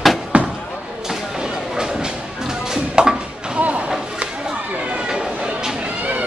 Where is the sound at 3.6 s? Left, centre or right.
Right.